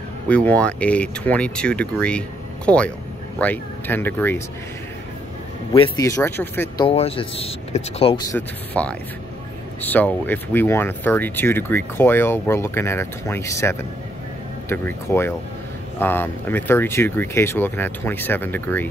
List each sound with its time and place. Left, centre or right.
0.3 s speech: centre
5.7 s speech: centre
6.9 s speech: left
8.4 s speech: centre